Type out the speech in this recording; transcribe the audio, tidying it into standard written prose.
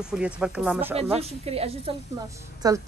شوفوا لي تبارك الله ما شاء الله. ما تجيوش بكري، اجي حتى ل 12. حتى.